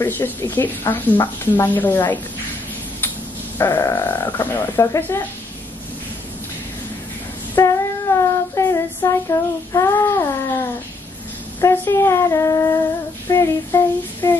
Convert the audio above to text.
But it's just, it keeps, I have to manually like, I can't remember what to focus it. Fell in love with a psychopath. First he had a pretty face, pretty.